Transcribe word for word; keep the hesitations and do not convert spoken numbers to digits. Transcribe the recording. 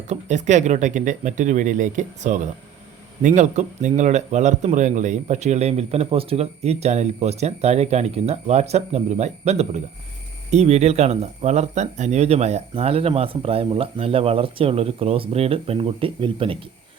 S K അഗ്രോടെക്കിന്റെ മറ്റൊരു വീഡിയോയിലേക്ക് സ്വാഗതം. നിങ്ങൾക്കും നിങ്ങളുടെ വളർത്തുമൃഗങ്ങളുടെയും പക്ഷികളുടെയും വിൽപ്പന പോസ്റ്റുകൾ ഈ ചാനലിൽ പോസ്റ്റ് ചെയ്യാൻ താഴെ കാണിക്കുന്ന വാട്സാപ്പ് നമ്പറുമായി ബന്ധപ്പെടുക. ഈ വീഡിയോയിൽ കാണുന്ന വളർത്താൻ അനുയോജ്യമായ നാലര മാസം പ്രായമുള്ള നല്ല വളർച്ചയുള്ളൊരു ക്രോസ് ബ്രീഡ് പെൺകുട്ടി വിൽപ്പനയ്ക്ക്.